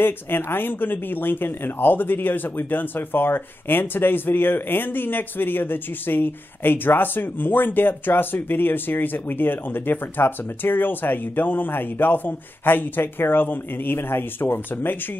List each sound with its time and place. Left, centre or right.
0.0 s speech: left